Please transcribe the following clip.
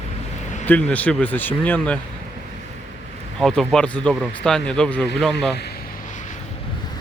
Tylne szyby zaciemnione. Auto w bardzo dobrym stanie, dobrze wygląda.